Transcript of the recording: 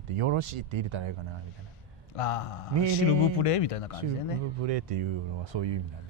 ってよろしいって入れたらいいかなみたいな。ああ、シルブプレみたいな感じでね。シルブプレっていうのはそういう意味なんで。